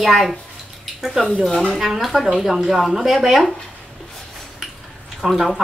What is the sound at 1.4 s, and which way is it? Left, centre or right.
Speech, centre.